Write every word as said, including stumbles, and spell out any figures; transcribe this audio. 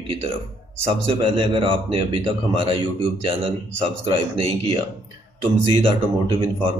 की तरफ। सबसे पहले अगर आपने अभी तक हमारा YouTube channel subscribe नहीं किया तो मज़ीद ऑटोमोटिव इंफॉर्मेशन।